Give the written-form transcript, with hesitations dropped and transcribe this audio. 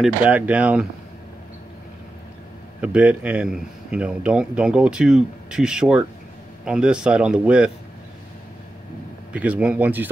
It back down a bit, and you know, don't go too short on this side on the width, because once you